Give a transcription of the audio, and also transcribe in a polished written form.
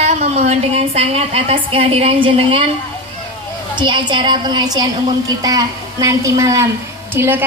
Memohon dengan sangat atas kehadiran jenengan di acara pengajian umum kita nanti malam di lokasi.